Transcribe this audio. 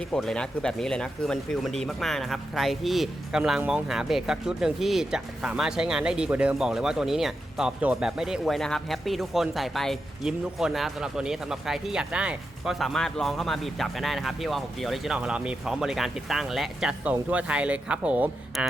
ที่กดเลยนะ คือแบบนี้เลยนะ คือมัน feel มันดีมากๆนะครับ ใครที่กำลังมองหาเบรกสักชุดหนึ่งที่จะสามารถใช้งานได้ดีกว่าเดิมบอกเลยว่าตัวนี้เนี่ยตอบโจทย์แบบไม่ได้อวยนะครับ happy ทุกคนใส่ไปยิ้มทุกคนนะครับสำหรับตัวนี้สำหรับใครที่อยากได้ก็สามารถลองเข้ามาบีบจับกันได้นะครับที่ว่า 6D Original ของเรามีพร้อมบริการติดตั้งและจัดส่งทั่วไทยเลยครับผม